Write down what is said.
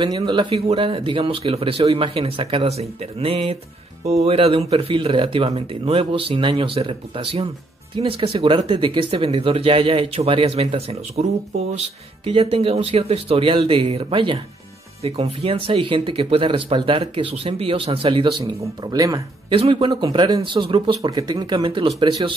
Vendiendo la figura, digamos que le ofreció imágenes sacadas de internet, o era de un perfil relativamente nuevo, sin años de reputación. Tienes que asegurarte de que este vendedor ya haya hecho varias ventas en los grupos, que ya tenga un cierto historial de, vaya, de confianza y gente que pueda respaldar que sus envíos han salido sin ningún problema. Es muy bueno comprar en esos grupos porque técnicamente los precios